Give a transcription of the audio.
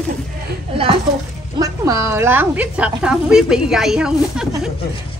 Lau mắt mờ, lau không biết sạch không biết bị gầy không.